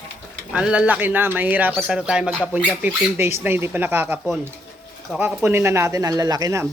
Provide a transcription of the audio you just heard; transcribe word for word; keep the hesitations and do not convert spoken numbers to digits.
Ang lalaki na, mahirapan talaga tayo magkapon dyan. fifteen days na hindi pa nakakapon. So kakapunin na natin, ang lalaki na.